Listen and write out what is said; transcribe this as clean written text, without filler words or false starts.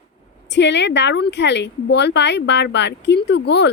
ছেলে দারুণ খেলে, বল পায় বারবার, কিন্তু গোল?